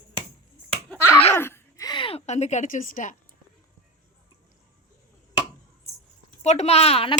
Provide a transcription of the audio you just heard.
வந்து கடிச்சு வச்சிட்டேன். போட்டுமா அண்ணா?